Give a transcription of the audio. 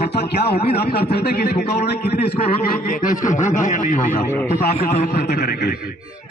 क्या उम्मीद आप कर सकते हैं कि इस मुकाबले में कितने स्कोर होंगे या स्कोर होगा या नहीं होगा, तो आपके साथ चर्चा करेंगे।